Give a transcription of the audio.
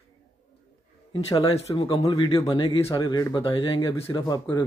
इंशाल्लाह इस पर मुकम्मल वीडियो बनेगी, सारे रेट बताए जाएंगे। अभी सिर्फ आपको।